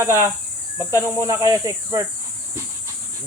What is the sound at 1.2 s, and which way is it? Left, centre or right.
Speech, right.